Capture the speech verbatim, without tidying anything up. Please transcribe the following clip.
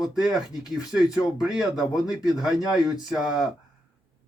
Техніки, всього цього бреда, вони підганяються.